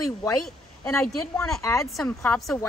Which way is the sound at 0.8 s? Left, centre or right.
Centre.